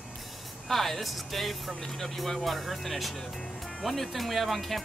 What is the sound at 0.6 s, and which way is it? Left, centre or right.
Speech, centre.